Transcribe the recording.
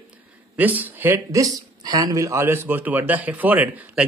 This hand will always go toward the forehead like.